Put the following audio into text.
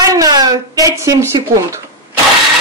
Буквально 5-7 секунд.